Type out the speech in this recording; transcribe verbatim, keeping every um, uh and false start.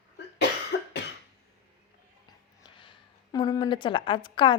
म्हणून म्हणलं चला आज कांदा.